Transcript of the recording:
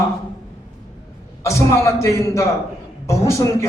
ಅಸಮಾನತೆಯಿಂದ ಬಹುಸಂಖ್ಯೆ.